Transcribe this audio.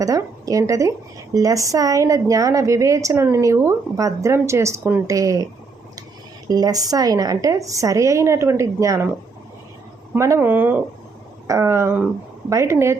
కదా, ఏంటది? లెస్స అయిన జ్ఞాన వివేచనను నీవు భద్రం చేసుకుంటే. లెస్స అయిన అంటే సరి అయినటువంటి జ్ఞానము. మనము బయట.